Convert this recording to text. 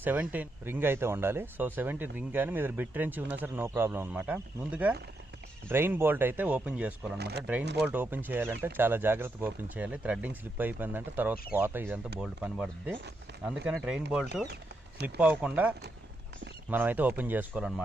17 ring అయితే ఉండాలి. So 17 ring కానీ మీ దగ్గర బిట్ రెంచ్ ఉన్నా సరే నో ప్రాబ్లం అనమాట. ముందుగా డ్రైన్ బోల్ట్ అయితే ఓపెన్ చేసుకోవాలన్నమాట. Drain bolt open చేయాలంటే చాలా జాగ్రత్తగా ఓపెన్ చేయాలి. థ్రెడ్డింగ్ స్లిప్ అయిపోయిందంటే తర్వాత కోత ఇదంతా బోల్ట్ పని పడుతుంది. అందుకని drain bolt slip అవ్వకుండా మనమైతే ఓపెన్ చేసుకోవాలన్నమాట.